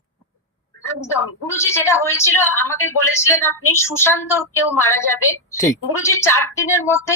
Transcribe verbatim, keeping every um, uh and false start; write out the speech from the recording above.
একদম গুরুজি, যেটা হয়েছিল আমাকে বলেছিলেন আপনি সুশান্ত কেউ মারা যাবে। ঠিক। গুরুজি চার দিনের মধ্যে।